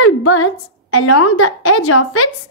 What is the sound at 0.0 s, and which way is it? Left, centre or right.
A woman's voice, left.